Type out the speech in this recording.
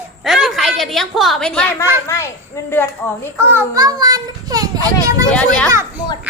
แล้วมีใครจะเลี้ยงพ่อไหมเนี่ย ไม่ไม่ไม่เงินเดือนออกนี่คือ โอ้ป้าวันเห็นไอ้เนี่ยมันคุยกับหมด